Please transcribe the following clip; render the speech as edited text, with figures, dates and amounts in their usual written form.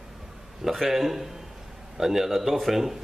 לכן אני על הדופן.